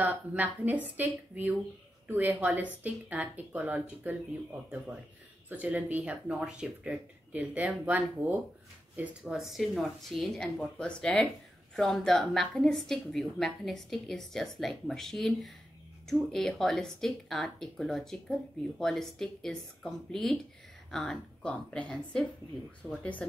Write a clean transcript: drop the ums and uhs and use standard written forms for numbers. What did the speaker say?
Mechanistic view to a holistic and ecological view of the world. So children, we have not shifted till then. One hope it was still not changed. And what was that? From the mechanistic view, mechanistic is just like machine, to a holistic and ecological view. Holistic is complete and comprehensive view. So what is the